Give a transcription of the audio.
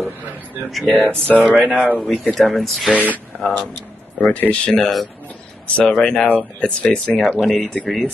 Yeah, so right now we could demonstrate a rotation of, so right now it's facing at 180 degrees.